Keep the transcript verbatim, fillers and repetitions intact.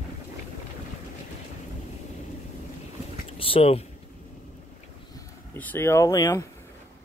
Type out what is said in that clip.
So, you see all them.